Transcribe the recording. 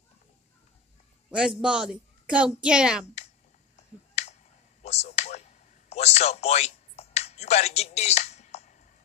Where's Baldi? Come get him. What's up, boy? What's up, boy? You better get this.